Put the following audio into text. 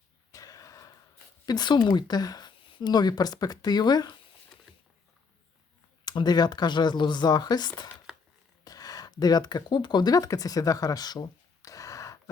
Підсумуйте нові перспективи. Дев'ятка жезлов — захист. Дев'ятка кубків. Дев'ятка — це завжди хорошо.